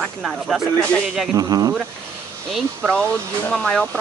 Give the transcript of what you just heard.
Maquinários da Secretaria de Agricultura em prol de uma maior